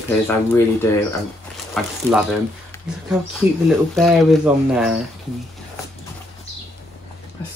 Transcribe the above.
I really do. I just love him. Look how cute the little bear is on there. That's